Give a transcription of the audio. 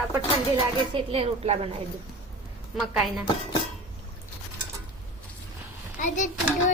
પર ઠંડી લાગે છે એટલે રોટલા બનાવી દઉં મકાઈના. આજે.